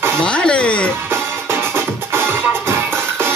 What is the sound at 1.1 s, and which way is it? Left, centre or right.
Music, right.